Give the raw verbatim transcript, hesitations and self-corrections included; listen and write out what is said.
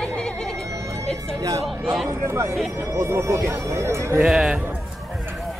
It's so cool. Yeah. Yeah.